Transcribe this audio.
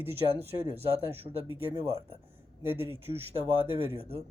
Gideceğini söylüyor. Zaten şurada bir gemi vardı. Nedir 2-3'te vade veriyordu.